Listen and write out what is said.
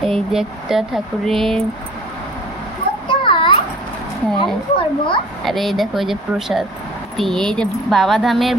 এই যে একটা ঠাকুরের, হ্যাঁ, আর এই দেখো এই যে প্রসাদ, এই যে বাবাধামের।